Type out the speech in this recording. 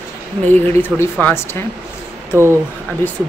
मेरी घड़ी थोड़ी फास्ट है। तो अभी सुबह।